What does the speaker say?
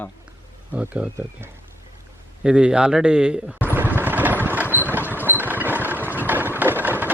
Okay, okay, okay. इदि already.